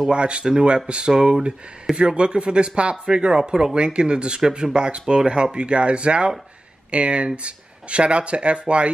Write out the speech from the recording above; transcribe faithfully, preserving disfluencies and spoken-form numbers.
Watch the new episode. If you're looking for this pop figure, I'll put a link in the description box below to help you guys out. And shout out to F Y E.